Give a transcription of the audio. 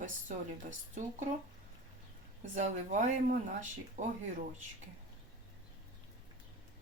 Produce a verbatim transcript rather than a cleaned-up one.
Без солі, без цукру заливаємо наші огірочки.